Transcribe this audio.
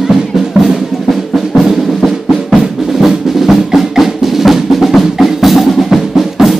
(no speech)